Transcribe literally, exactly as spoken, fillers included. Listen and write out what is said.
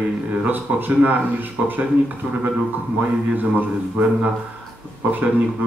Rozpoczyna niż poprzednik, który według mojej wiedzy może jest błędna. Poprzednik był